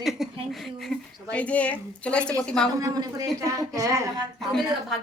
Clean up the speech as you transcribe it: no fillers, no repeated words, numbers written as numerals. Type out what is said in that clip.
Thank you. এই যে চলে এসেছে প্রতিমা। তোমরা মনে করে এটা।